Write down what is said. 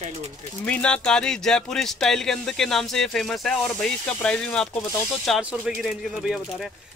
मीनाकारी जयपुरी style के अंदर के नाम से ये फेमस है। और भाई इसका प्राइस भी मैं आपको बताऊं तो 400 रुपए की रेंज के अंदर भैया बता रहे हैं।